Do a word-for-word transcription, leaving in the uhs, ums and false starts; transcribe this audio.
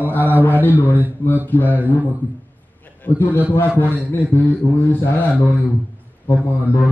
Ara wa nílọrin máa kí ara rẹ̀ yóò mọ̀ pé ojú ìlẹ̀ tó wá kọrin mí pé òun sàárà lọrin o, ọmọ lọrin.